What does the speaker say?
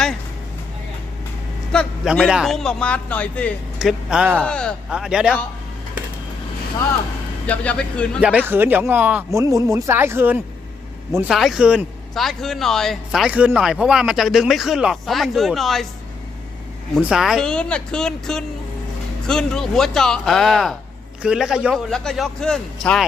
ก็ ยังไม่ได้ ยื่นบูมออกมาหน่อยสิ ขึ้นเออเดี๋ยวเดี๋ยว อย่าไปขืนมัน อย่าไปขืนเดี๋ยวงอหมุนหมุนหมุนซ้ายคืน หมุนซ้ายคืน ซ้ายคืนหน่อย ซ้ายคืนหน่อยเพราะว่ามันจะดึงไม่ขึ้นหรอกเพราะมันดูด ซ้ายคืนหน่อย หมุนซ้าย คืนน่ะคืนหัวเจาะ เออคืนแล้วก็ยก แล้วก็ยกขึ้น ใช่